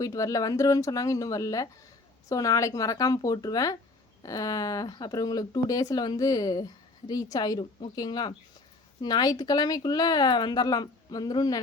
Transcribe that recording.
போயிட்டு வரல, வந்துருவேன்னு சொன்னாங்க, இன்னும் வரல. ஸோ நாளைக்கு மறக்காமல் போட்டுருவேன். அப்புறம் உங்களுக்கு 2 டேஸில் வந்து ரீச் ஆயிரும். ஓகேங்களா? ஞாயிற்றுக்கிழமைக்குள்ளே வந்துடலாம், வந்துரும்னு.